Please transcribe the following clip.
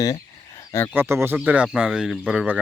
কত বছর ধরে আপনার এই বড়ই বাগান?